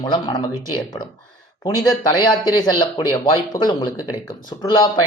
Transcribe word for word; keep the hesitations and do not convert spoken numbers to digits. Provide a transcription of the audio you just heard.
மூலம் மனமகிழ்ச்சி ஏற்படும். புனித தலையாத்திரை செல்லக்கூடிய வாய்ப்புகள் உங்களுக்கு கிடைக்கும். சுற்றுலா பயண.